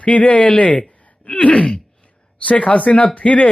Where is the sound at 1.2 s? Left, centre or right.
Left.